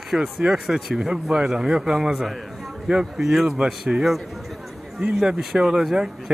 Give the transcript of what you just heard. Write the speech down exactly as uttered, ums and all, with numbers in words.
Yok, yok seçim, yok bayram, yok Ramazan, yok yılbaşı, yok. İlla bir şey olacak.